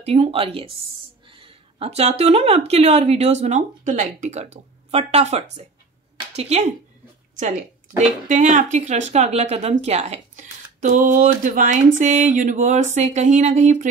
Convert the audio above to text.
हूँ। और यस, आप चाहते हो ना मैं आपके लिए और वीडियोस बनाऊं तो लाइक भी कर दो फटाफट से, ठीक है। चलिए देखते हैं आपके क्रश का अगला कदम क्या है। तो डिवाइन से, यूनिवर्स से कहीं ना कहीं।